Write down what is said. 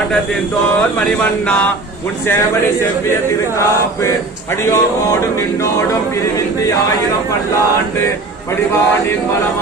தோல் மணிவண்ணா உன் சேவடி செவ்விய திருக்காப்பு அடியோமோடும் நின்னோடும் பிரிவின்றி ஆயிரம் பல்லாண்டு வடிவானின்.